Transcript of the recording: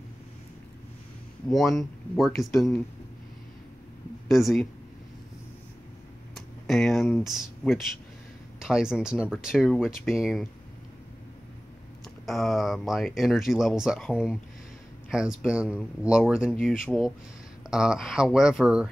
One, work has been busy, and which ties into number two, which being my energy levels at home has been lower than usual. However,